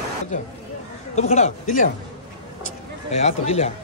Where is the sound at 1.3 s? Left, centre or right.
Left.